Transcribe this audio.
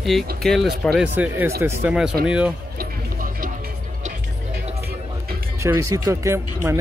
¿Y qué les parece este sistema de sonido? Chevysito que maneja.